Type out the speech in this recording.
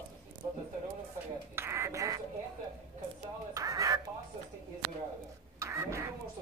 В одностороннем порядке, потому что это касалось безопасности Израиля. Я не думаю, что